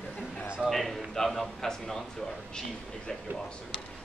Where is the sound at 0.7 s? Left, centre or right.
Centre.